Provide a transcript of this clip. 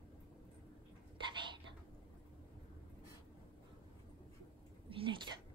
食べんの。みんな来た。